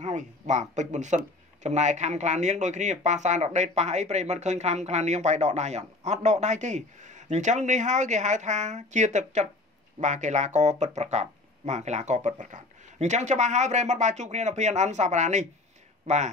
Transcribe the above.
ហើយបាទពេជ្រប៊ុនសិទ្ធចំណែកខំខ្លានាងដូចគ្នាប៉ះសានរដេតប៉ះអីប្រិមិត្តឃើញខំខ្លានាងវាយដកដៃអត់អត់ដកដៃទេអញ្ចឹងនេះហើយគេហៅថាជាទឹកចិត្តបាទកីឡាករពិតប្រាកដបាទកីឡាករពិតប្រាកដអញ្ចឹងច្បាស់ហើយប្រិមិត្តបាទជួបគ្នានៅ PNN សប្តាហ៍នេះបាទ។